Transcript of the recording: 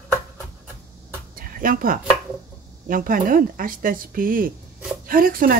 자, 양파. 양파는 아시다시피 혈액순환.